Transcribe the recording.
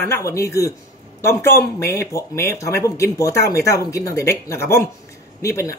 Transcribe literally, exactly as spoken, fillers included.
ณวันนี้คือต้มส้มเมพเมทำให้ผมกินปัวเท่าเมท่าผมกินตั้งแต่เด็กนะครับผม นี่เป็น